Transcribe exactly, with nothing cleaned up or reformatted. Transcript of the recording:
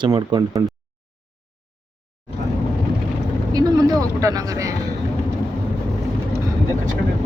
ಮಾಡ್ಕೊಂಡು. ಇನ್ನು ಮುಂದೆ ಹೋಗ್ಬಿಟ್ಟ ನಂಗಾರೆ. ಹಿಂದೆ ಕಚ್ಕೊಂಡಿರ್ಬೋದು.